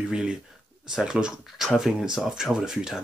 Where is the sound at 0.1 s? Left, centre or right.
Centre.